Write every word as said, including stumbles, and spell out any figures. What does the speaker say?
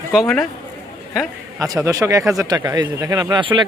কম হয় না? হ্যাঁ, আচ্ছা দর্শক, এক হাজার টাকা। এই যে দেখেন আপনার আসলে।